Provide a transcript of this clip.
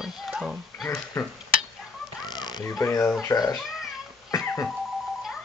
Tell him. Are you putting that in the trash?